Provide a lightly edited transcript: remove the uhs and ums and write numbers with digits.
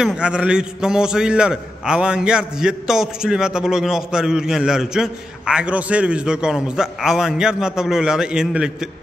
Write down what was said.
Qadrli YouTube tomoshabinlari, Avangard 7 ot kuchli motoblogini axtarib yurganlar uchun Agroservis do'konimizda Avangard motobloklari endilikda.